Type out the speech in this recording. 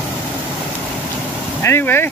Anyway.